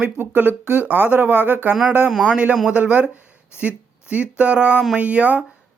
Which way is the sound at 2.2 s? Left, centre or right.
Right.